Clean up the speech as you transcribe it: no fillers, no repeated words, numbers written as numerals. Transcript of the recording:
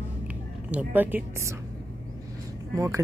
The buckets. More.